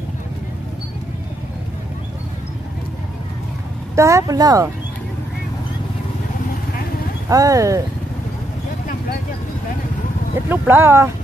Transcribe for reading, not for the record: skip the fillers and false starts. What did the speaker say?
Tôi hết lâu. Ít lúc lỡ.